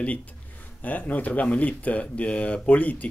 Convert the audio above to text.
Elite. Noi troviamo elite politiche.